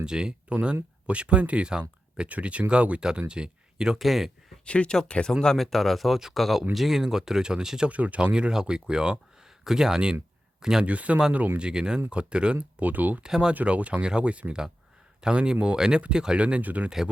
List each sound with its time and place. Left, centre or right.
0.0 s speech: centre
3.9 s speech: centre
4.6 s speech: centre
7.9 s speech: right
10.8 s speech: right
12.8 s speech: right
13.2 s speech: centre
13.5 s speech: right